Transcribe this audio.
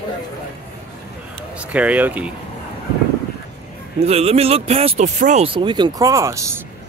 It's karaoke. He's like, let me look past the fro so we can cross.